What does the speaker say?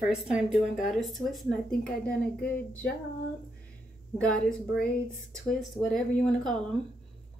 First time doing goddess twist, and I think I done a good job. Goddess braids, twist, whatever you want to call them.